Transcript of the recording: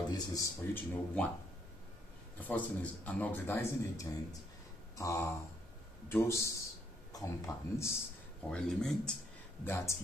This is for you to know one. The first thing is an oxidizing agent are those compounds or elements that